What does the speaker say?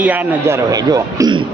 આ નજારો છે જો.